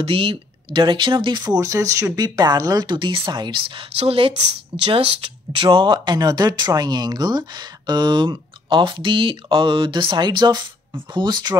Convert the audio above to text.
The direction of the forces should be parallel to the sides. So let's just draw another triangle of the sides of whose